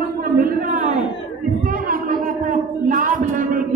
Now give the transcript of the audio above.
को मिल रहा है, इससे हम लोगों को लाभ लेने की।